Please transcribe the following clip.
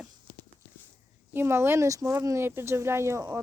І малину, і смородину я підживляю.